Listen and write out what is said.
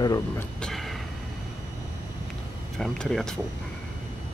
Rummet. 532.